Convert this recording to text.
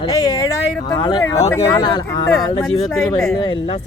7500 75,000 ഒക്കെ ഉണ്ട്. ആളുടെ ജീവിതത്തിൽ വരുന്ന എല്ലാ.